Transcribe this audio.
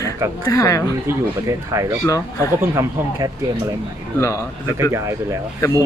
นะกับ ใช่เหรอ คนที่อยู่ประเทศไทยแล้ว เหรอ เขาก็เพิ่งทำห้อง cast เกมอะไรใหม่ด้วย เหรอ แล้วก็ย้ายไปแล้ว แต่มุม